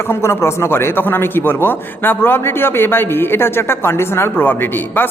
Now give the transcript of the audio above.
এরকম কোনো প্রশ্ন করে, তখন আমি কি বলবো না, probability of A by B এটা হচ্ছে একটা কন্ডিশনাল প্রবাবিলিটি বা।